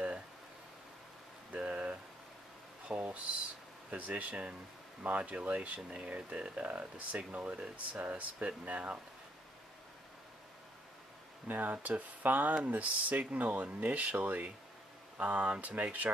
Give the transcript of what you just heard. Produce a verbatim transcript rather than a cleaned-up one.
The, the pulse position modulation there, that uh, the signal that it's uh, spitting out. Now to find the signal initially, um, to make sure